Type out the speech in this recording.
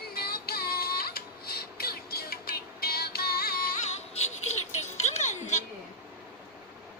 గుడ్లు పెట్టవా? గుటుక్కుమన్నా.